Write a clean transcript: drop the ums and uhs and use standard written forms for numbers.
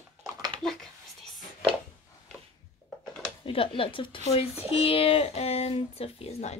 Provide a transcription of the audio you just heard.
Look, what's this? We got lots of toys here, and Sophia's not.